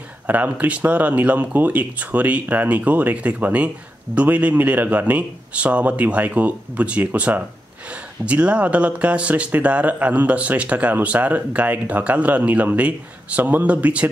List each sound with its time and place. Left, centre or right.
0.3 s speech: centre